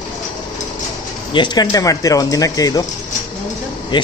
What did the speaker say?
ಎಷ್ಟು ಗಂಟೆ ಮಾಡ್ತೀರಾ ಒಂದು ದಿನಕ್ಕೆ ಇದು?